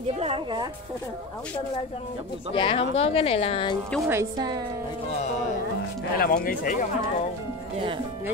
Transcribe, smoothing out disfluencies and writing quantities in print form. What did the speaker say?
Diệp Lan kìa. Ổng tên Lê Xuân. Dạ không có, cái này là chú Hoài Sa. Đây là một nghệ sĩ không hả cô? Dạ.